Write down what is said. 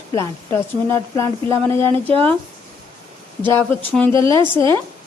Plant. Touch me not plant ପିଲାମାନେ ଜାଣିଛ, ଯାହାକୁ ଛୁଇଁ ଦେଲେ ସେ।